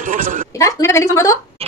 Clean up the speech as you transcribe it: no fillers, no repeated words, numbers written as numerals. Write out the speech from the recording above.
এটা তুমি একটা ট্রেন্ডিং সং করো তো।